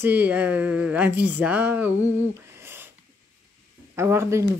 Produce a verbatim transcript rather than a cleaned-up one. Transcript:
Euh, un visa ou avoir des nouvelles.